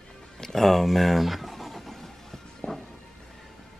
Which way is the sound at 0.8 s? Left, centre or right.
Centre.